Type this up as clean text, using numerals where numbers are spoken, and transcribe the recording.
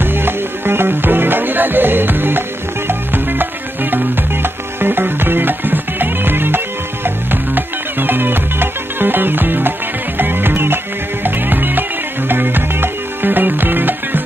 Ungangilaleli.